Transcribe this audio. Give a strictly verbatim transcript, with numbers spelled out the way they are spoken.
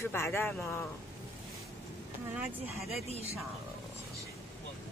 是白带吗？看垃圾还在地上。